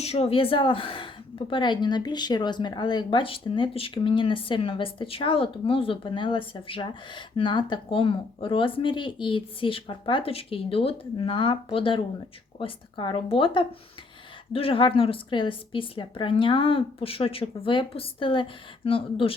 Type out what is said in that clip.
Що в'язала попередньо на більший розмір, але, як бачите, ниточки мені не сильно вистачало, тому зупинилася вже на такому розмірі. І ці шкарпеточки йдуть на подаруночок. Ось така робота. Дуже гарно розкрились після прання, пушочок випустили. Ну, дуже